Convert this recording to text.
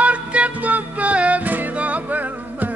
Que tú has venido a verme.